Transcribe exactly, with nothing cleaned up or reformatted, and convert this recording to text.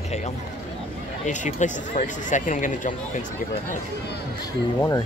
Okay, um, if she places first or second, I'm gonna jump the fence and give her a hug. She won her.